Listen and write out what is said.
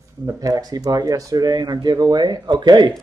From the packs he bought yesterday in our giveaway. Okay.